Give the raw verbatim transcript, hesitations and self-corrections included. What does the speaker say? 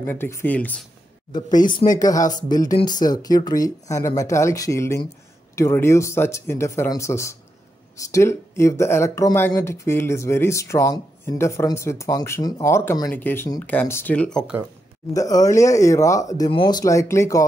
Magnetic fields. The pacemaker has built-in circuitry and a metallic shielding to reduce such interferences. Still, if the electromagnetic field is very strong, interference with function or communication can still occur. In the earlier era, the most likely cause